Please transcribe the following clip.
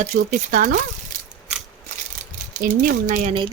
చూపిస్తాను ఎన్ని ఉన్నాయి అనేది.